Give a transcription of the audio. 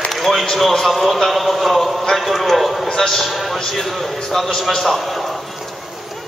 日本一のサポーターのもとタイトルを目指し、今シーズンスタートしました。